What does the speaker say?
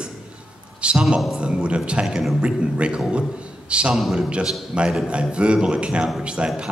Some of them would have taken a written record, some would have just made it a verbal account which they